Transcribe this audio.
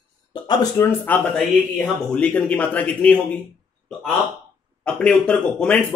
तो अब स्टूडेंट्स आप बताइए कि यहां बहुलीकरण की मात्रा कितनी होगी। तो आप अपने उत्तर को कमेंट्स।